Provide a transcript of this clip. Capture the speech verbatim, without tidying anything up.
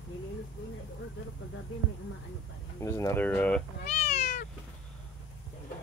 Nilinis ko na doon, pero kagabi may umaano pa rin. There's another uh,